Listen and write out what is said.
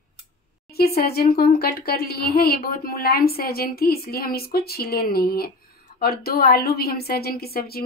देखिए सहजन को हम कट कर लिए हैं। ये बहुत मुलायम सहजन थी इसलिए हम इसको छीले नहीं है। और 2 आलू भी हम सहजन की सब्जी।